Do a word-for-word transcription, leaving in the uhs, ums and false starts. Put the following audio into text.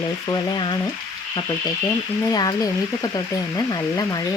Life പോലെയാണ്. അപ്പോഴത്തേക്കും ഇന്ന് രാവിലെ എണീറ്റപ്പോൾ തൊട്ടേ തന്നെ നല്ല മഴ.